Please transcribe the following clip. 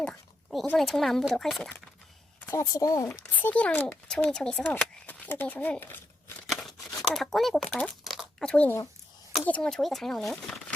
이번엔 정말 안 보도록 하겠습니다. 제가 지금 슬기랑 조이 저기 있어서 여기에서는 일단 다 꺼내고 볼까요? 아, 조이네요. 이게 정말 조이가 잘 나오네요.